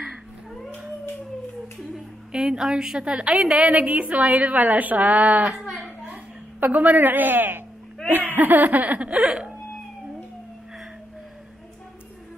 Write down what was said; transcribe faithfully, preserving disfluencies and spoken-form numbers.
N R siya talaga. Ay, hindi. Nag-smile pala siya. Pag gumano na, eh.